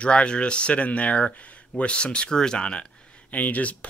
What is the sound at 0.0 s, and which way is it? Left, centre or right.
Speech, left.